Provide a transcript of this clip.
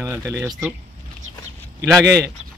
తెలియజేస్తూ, ఇలాగే.